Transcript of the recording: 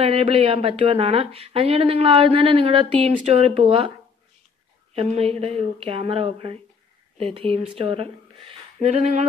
Enable ചെയ്യാൻ പറ്റുമെന്നാണ്. അതിനുവേണ്ടി നിങ്ങൾ ആദ്യം തന്നെ നിങ്ങളുടെ തീം സ്റ്റോറിൽ പോവുക. MIയുടെ ക്യാമറ ഓപ്പൺ ആയി, തീം സ്റ്റോർ. എന്നിട്ട് നിങ്ങൾ